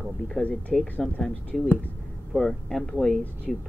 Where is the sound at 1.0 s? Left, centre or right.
Centre.